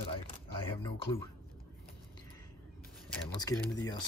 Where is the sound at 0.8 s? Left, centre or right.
Centre.